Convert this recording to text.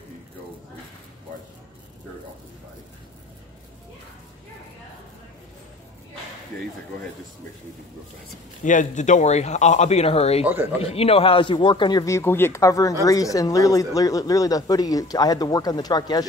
He goes and wipes dirt off his bike. Yeah, he said, go ahead, just make sure you do real fast. Yeah, don't worry. I'll be in a hurry. Okay. You know how as you work on your vehicle, you get covered in grease, and literally the hoodie, I had to work on the truck yesterday.